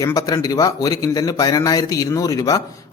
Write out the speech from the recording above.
82 രൂപ. ഒരു ക്വിന്റലിന് 18,200 രൂപ.